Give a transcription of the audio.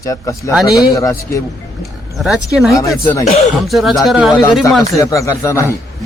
त्यात कसल्या आणि प्रकारचं राजकीय राजकीय नाही. आणायचं नाही. आमचं राजकारण, आम्ही गरीब जातीवाद आमचा कसल्या माणसं आहे. प्रकारचा नाही.